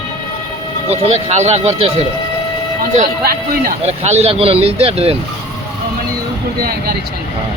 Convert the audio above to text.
প্রথমে খাল রাখবার চেয়েছিল, রাখবই না, মানে খালি রাখবো না, নিচ দিয়ে ড্রেন, মানে উপর দিয়ে গাড়ি চলে। হ্যাঁ।